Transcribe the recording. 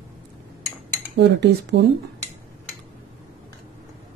1 teaspoon.